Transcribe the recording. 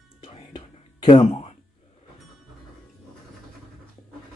28, 29. Come on.